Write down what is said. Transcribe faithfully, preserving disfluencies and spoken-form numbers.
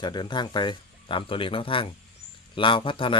จะเดินทางไปตามตัวเลขแนวทาง ลาวพัฒนา